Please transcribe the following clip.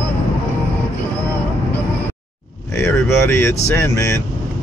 Hey everybody, it's Sandman.